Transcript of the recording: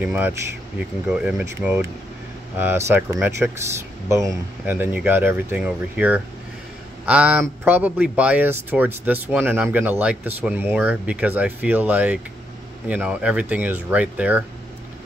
Much you can go image mode, psychrometrics, boom, and then you got everything over here. I'm probably biased towards this one, and I'm gonna like this one more because I feel like, you know, everything is right there.